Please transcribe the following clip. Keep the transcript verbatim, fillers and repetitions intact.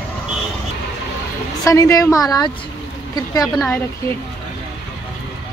शनिदेव महाराज कृपया बनाए रखिए।